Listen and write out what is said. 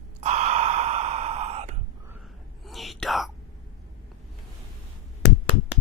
R 2だ。